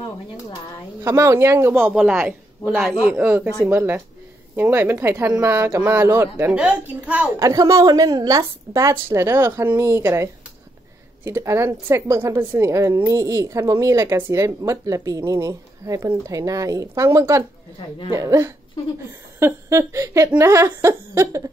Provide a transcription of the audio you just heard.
ยังหลาย ข้าวเม่ายังอยู่บ่บ่หลายบ่หลายอีกเออก็สิหมดแหละยังหน่อยมันไผทันมาก็มาโลดอัน เด้อกินข้าว อันข้าวเม่ามันแม่น last batch แหละเด้อคันมีก็ได้สิอันนั้นเช็คเบิ่งคันเพิ่นสิมีอีกคันบ่มีแล้วก็สิได้หมดละปีนี้นี่ให้เพิ่นไถนาอีก ฟังเบิ่งก่อน ไถนา เฮ็ดนา